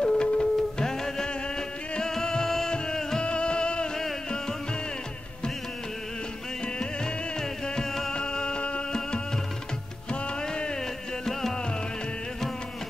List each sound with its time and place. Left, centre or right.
0.0 s music: centre
7.6 s music: centre